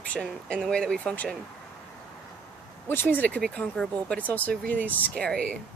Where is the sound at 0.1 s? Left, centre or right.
Centre.